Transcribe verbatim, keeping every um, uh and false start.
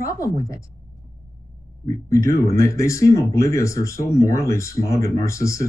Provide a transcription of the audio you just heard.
Problem with it. We, we do. And they, they seem oblivious. They're so morally smug and narcissistic.